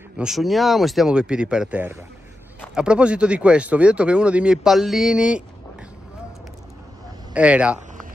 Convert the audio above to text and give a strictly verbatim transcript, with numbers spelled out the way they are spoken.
Non sogniamo e stiamo coi piedi per terra. A proposito di questo, vi ho detto che uno dei miei pallini era